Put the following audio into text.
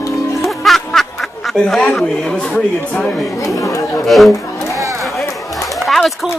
But had we, it was pretty good timing. That was cool.